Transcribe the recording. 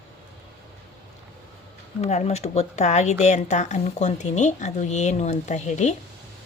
ನಿಮ್ಗೆ ಆಲ್ಮೋಸ್ಟ್ ಗೊತ್ತಾಗಿದೆ ಅಂತ ಅಂದ್ಕೊತೀನಿ ಅದು ಏನು ಅಂತ ಹೇಳಿ.